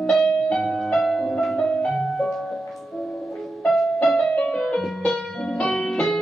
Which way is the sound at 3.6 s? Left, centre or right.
Centre.